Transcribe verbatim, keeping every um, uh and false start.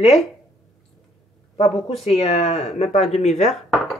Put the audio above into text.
Lait, pas beaucoup, c'est euh, même pas un demi-verre.